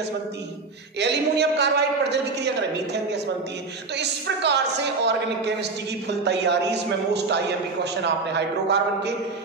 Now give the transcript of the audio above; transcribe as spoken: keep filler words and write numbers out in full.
बनती है। Aluminium carbide पर जल की क्रिया करें, मीथेन गैस बनती है। तो इस प्रकार से ऑर्गेनिक केमिस्ट्री की फुल तैयारी, इसमें most I am P question आपने हाइड्रोकार्बन के।